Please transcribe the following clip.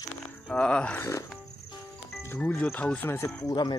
धूल जो था उसमें से पूरा मेरे।